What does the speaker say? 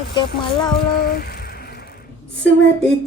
เก็บเหมือนเราเลย สวัสดี